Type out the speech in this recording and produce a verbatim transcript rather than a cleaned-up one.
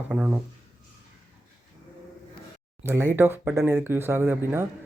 பண்ணணும். இந்த light off button எதுக்கு யூஸ் ஆகுது அப்படின்னா.